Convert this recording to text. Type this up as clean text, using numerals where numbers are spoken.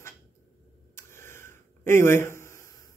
Anyway.